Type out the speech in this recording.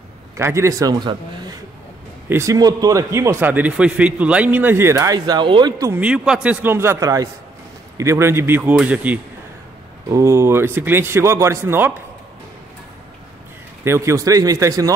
Carro de direção, moçada. Esse motor aqui, moçada, ele foi feito lá em Minas Gerais há 8.400 km atrás. E deu problema de bico hoje aqui. Esse cliente chegou agora em Sinop. Tem o que? Uns 3 meses que tá em Sinop.